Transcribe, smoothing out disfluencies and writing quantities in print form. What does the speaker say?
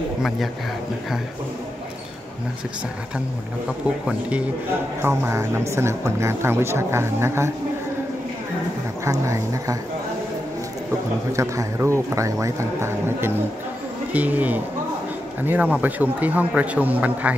บรรยากาศนะคะ นักศึกษาทั้งหมดแล้วก็ผู้คนที่เข้ามานำเสนอผลงานทางวิชาการนะคะ แบบข้างในนะคะ ทุกคนก็จะถ่ายรูปอะไรไว้ต่างๆไว้เป็น ที่ อันนี้เรามาประชุมที่ห้องประชุมบรรทัย